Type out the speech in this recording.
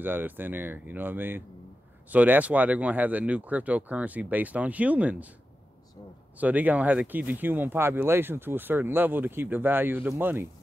Out of thin air, you know what I mean? So that's why they're going to have the new cryptocurrency based on humans. So they're going to have to keep the human population to a certain level to keep the value of the money.